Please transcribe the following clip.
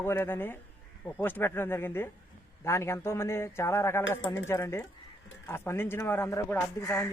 బాగోలేదని ఒక పోస్ట్ పెట్టడం జరిగింది. దానికి ఎంతోమంది చాలా రకాలుగా స్పందించారండి. ఆ స్పందించిన వారందరూ కూడా ఆర్థిక సహాయం.